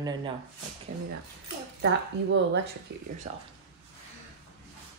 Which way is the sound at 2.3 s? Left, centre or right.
Right.